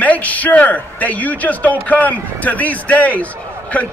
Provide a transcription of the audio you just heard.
Make sure that you just don't come to these days.